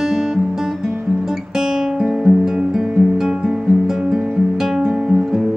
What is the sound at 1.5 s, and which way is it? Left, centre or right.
Guitar, centre.